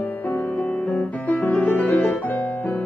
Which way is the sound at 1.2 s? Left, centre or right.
Left.